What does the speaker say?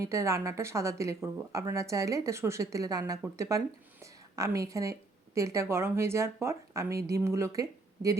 এটা রান্নাটা সাদা তেলে করব। আপনারা চাইলে এটা সর্ষের তেলে রান্না করতে পারেন। আমি এখানে তেলটা গরম হয়ে যাওয়ার পর আমি ডিমগুলোকে দিয়ে।